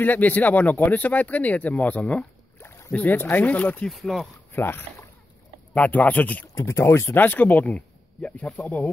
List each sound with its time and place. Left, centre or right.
0.0 s speech: left
2.6 s rowboat: left
2.9 s speech: left
3.8 s speech: centre
4.6 s speech: left
6.5 s speech: left